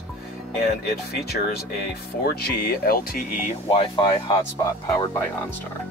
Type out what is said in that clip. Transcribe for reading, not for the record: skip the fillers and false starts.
And it features a 4G LTE Wi-Fi hotspot powered by OnStar.